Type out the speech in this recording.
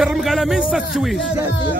كرمك على منصة التتويج.